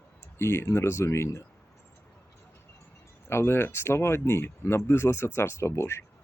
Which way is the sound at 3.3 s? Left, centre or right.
Left.